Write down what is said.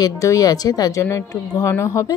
দই আছে, তার জন্য একটু ঘন হবে।